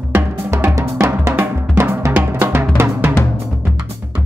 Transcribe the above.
(no speech)